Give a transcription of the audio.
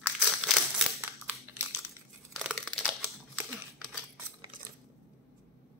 (no speech)